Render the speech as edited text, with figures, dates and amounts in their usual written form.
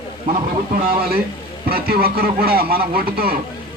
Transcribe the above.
మన ప్రభుత్వం రావాలి. ప్రతి ఒక్కరూ కూడా మన ఓటుతో.